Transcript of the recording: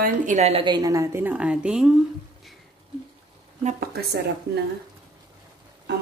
Ilalagay na natin ang ating napakasarap na.